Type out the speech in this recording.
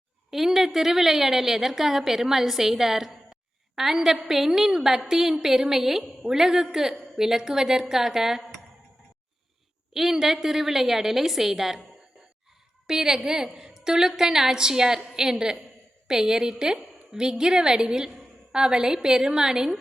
இந்த திருவிளையாடல் எதற்காக பெருமாள் செய்தார்? அந்த பெண்ணின் பக்தியின் பெருமையை உலகுக்கு விளக்குவதற்காக இந்த திருவிளையாடலை செய்தார். பிறகு துலுக்க நாச்சியார் என்று பெயரிட்டு விக்கிர வடிவில் அவளை பெருமானின்